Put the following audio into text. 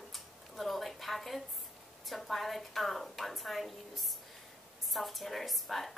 Little like packets to apply, like one-time use self-tanners, but